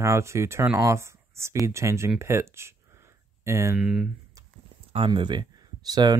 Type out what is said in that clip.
How to turn off speed changing pitch in iMovie. So.